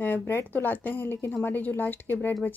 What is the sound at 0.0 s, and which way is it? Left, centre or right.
Speech, left.